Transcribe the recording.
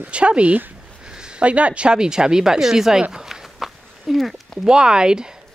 Chubby. Like, not chubby chubby, but she's like Here, look. Here. Wide.